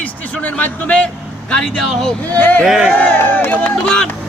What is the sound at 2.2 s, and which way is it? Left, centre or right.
Speech, left.